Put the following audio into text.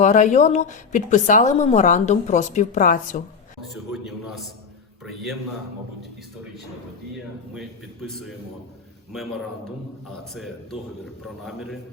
Району підписали меморандум про співпрацю. Сьогодні у нас приємна, мабуть, історична подія. Ми підписуємо меморандум, а це договір про наміри.